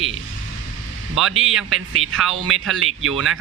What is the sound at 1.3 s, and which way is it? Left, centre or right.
Speech, right.